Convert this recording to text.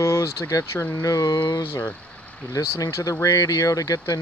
To get your news, or you're listening to the radio to get the